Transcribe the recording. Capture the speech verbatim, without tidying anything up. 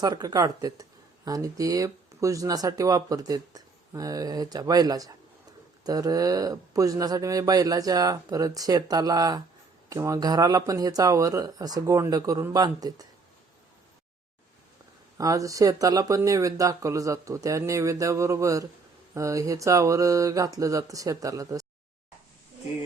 सारखं काढतात आणि ते पूजनासाठी वापरतात अं, ह्याच्या बैलाच्या. तर अं, पूजनासाठी म्हणजे बैलाच्या, परत शेताला किंवा घराला पण हे चावर असं गोंड करून बांधतात. आज शेताला पण नैवेद्य दाखवला जातो. त्या नैवेद्याबरोबर अं, हे चावर घातलं जातं शेताला. तर. ती.